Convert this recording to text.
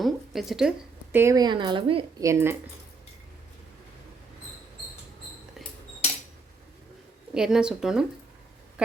வச்சுட்டு தேவையான அளவு எண்ணெய் சுட்டோன்னா.